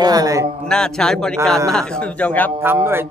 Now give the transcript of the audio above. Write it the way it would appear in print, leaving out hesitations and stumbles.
เลย น่าใช้บริการมากคุณผู้ชมครับ ทำด้วย